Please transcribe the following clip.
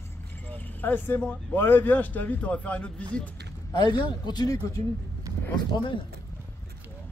Allez, c'est moi. Bon, allez, viens, je t'invite, on va faire une autre visite. Allez, viens, continue, continue. On se promène.